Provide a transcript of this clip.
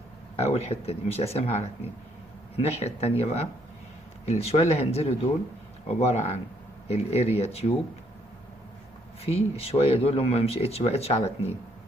أو الحتة دي مش قاسمها على اتنين. الناحية التانية بقى الشوية اللي هينزلوا دول عبارة عن ال area tube في الشوية دول اللي هم مش H بقى، H على اتنين.